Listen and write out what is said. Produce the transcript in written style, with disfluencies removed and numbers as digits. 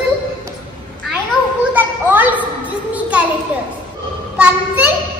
I know who that all Disney characters. Rapunzel.